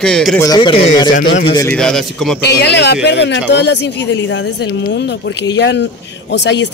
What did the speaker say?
Que pueda perdonar esta infidelidad, así como perdonó? Ella le va a perdonar todas las infidelidades del mundo, porque ella, o sea, y está